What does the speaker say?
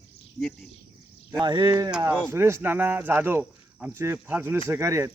येतील. हे सुरेश नाना जाधव आमचे फार जुने सहकारी आहेत.